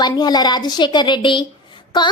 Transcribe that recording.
Vanyala Rajasekhar Reddy.